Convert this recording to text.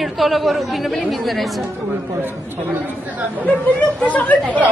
तल गएर उभिन पनि मिल्दो रहेछ।